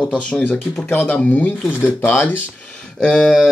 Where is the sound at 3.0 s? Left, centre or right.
Centre.